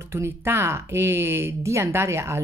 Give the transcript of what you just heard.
Opportunità e di andare al